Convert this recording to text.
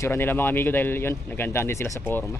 Tsura nila mga amigo dahil yun, nagandaan din sila sa forma.